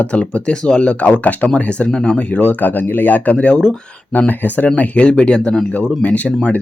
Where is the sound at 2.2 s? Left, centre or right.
Left.